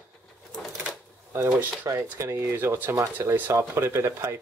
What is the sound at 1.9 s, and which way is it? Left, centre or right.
Speech, right.